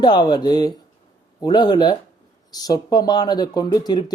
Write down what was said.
ரெண்டாவது, உலகில் சொற்பமானதை கொண்டு திருப்தி.